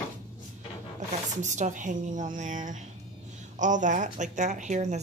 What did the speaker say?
I got some stuff hanging on there. All that, like that here in the